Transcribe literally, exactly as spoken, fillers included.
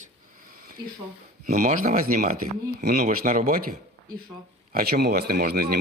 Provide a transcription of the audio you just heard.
І що? Ну, можна вас знімати? Ні. Ну, ви ж на роботі? І що? А чому вас не можна знімати?